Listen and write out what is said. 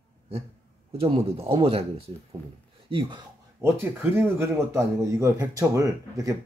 네? 호접문도 너무 잘 그렸어요. 보면. 이 어떻게 그림을 그린 것도 아니고 이걸 백첩을 이렇게.